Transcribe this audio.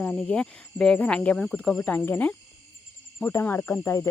ನನಗೆ ಬೇಗ ಹಂಗೆ ಬಂದು ಕುತ್ಕೊಬಿಟ್ಟು ಹಂಗೇ ಊಟ ಮಾಡ್ಕೊತಾ ಇದ್ದೆ.